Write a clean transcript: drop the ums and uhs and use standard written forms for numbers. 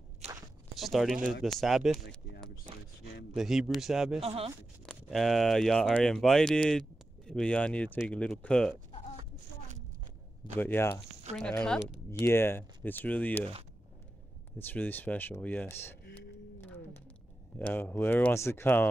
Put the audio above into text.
Starting the Sabbath, Like the average the Hebrew Sabbath. Y'all are invited, but y'all need to take a little cup. But yeah. Bring a cup? Yeah, it's really special, yes. Whoever wants to come.